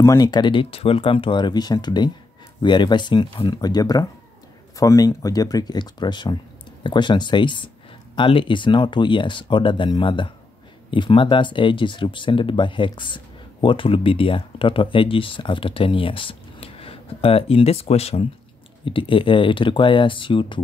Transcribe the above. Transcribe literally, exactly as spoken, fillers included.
Good morning, candidate. Welcome to our revision today. We are revising on algebra, forming algebraic expression. The question says, Ali is now two years older than mother. If mother's age is represented by X, what will be their total ages after ten years? Uh, in this question, it, uh, it requires you to